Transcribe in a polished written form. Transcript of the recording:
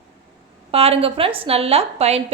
பாருங்கள் ஃப்ரெண்ட்ஸ், நல்லா ஃபைன்.